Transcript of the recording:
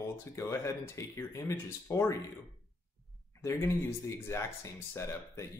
To go ahead and take your images for you, they're going to use the exact same setup that